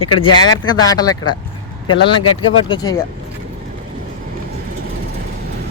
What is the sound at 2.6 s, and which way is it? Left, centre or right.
Speech, centre.